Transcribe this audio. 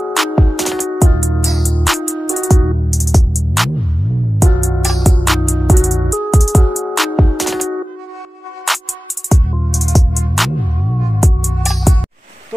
तो।